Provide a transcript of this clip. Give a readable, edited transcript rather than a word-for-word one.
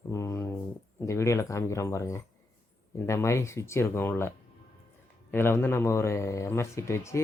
இந்த வீடியோவில் காமிக்கிறோம் பாருங்கள். இந்த மாதிரி சுவிட்ச் இருக்கும் உள்ள. இதில் வந்து நம்ம ஒரு எம்எஸ் சீட் வச்சு.